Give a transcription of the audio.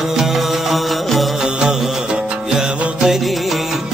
يا موطني.